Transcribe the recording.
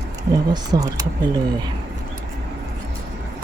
แล้วก็สอดเข้าไปเลย